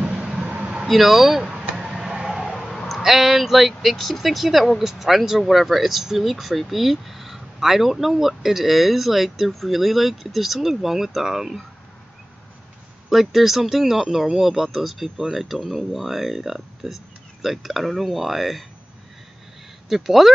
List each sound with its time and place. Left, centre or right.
0.0 s vehicle: right
0.5 s vehicle: right
0.8 s speech: centre
1.8 s a sound: centre
2.4 s a sound: centre
3.0 s speech: centre
13.1 s speech: centre
19.9 s speech: centre